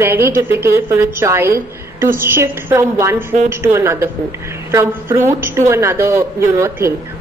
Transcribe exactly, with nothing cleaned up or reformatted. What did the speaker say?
Very difficult for a child to shift from one food to another food, from fruit to another, you know, thing.